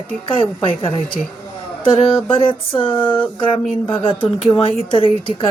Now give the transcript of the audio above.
काय उपाय करायचे? तर बऱ्याच ग्रामीण भागातून किंवा इतरही ठिकाणी.